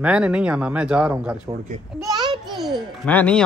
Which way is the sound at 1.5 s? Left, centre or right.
Right.